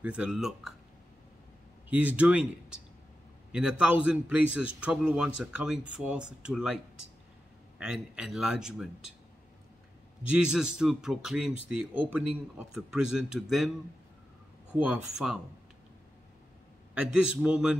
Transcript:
With a look. He is doing it. In 1,000 places, troubled ones are coming forth to light and enlargement. Jesus still proclaims the opening of the prison to them who are found. At this moment,